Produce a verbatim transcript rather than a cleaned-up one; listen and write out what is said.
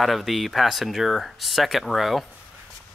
Out of the passenger second row.